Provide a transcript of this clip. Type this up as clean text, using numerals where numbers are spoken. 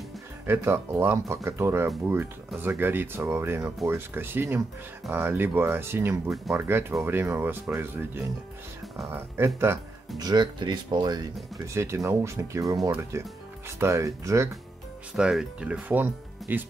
Это лампа, которая будет загориться во время поиска синим, либо синим будет моргать во время воспроизведения. Это джек 3,5. То есть эти наушники вы можете вставить джек, вставить телефон и с